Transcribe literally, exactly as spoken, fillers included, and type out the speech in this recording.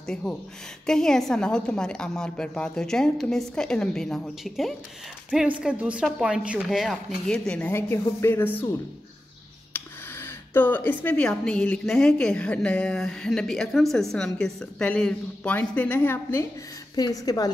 हो, कहीं ऐसा ना हो तुम्हारे अमाल बर्बाद हो जाएं, तुम्हें इसका इल्म भी ना हो, ठीक है। फिर उसका दूसरा पॉइंट जो है आपने ये देना है कि हुब्ब रसूल, तो इसमें भी आपने ये लिखना है कि नबी अकरम सल्लल्लाहु अलैहि वसल्लम के पहले पॉइंट देना है आपने, फिर इसके बाद।